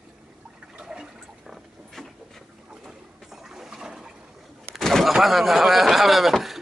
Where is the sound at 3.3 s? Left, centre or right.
Centre.